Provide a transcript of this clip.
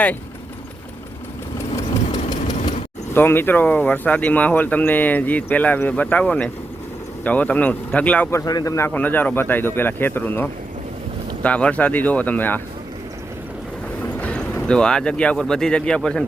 તો મિત્રો, વરસાદી માહોલ તમને જે પહેલાં બતાવો ને, તો હવે તમને હું ઢગલા ઉપર ચડીને તમને આખો નજારો બતાવી દઉં પહેલાં ખેતરુંનો. તો આ વરસાદી જુઓ તમે, આ જો આ જગ્યા ઉપર, બધી જગ્યા ઉપર છે ને.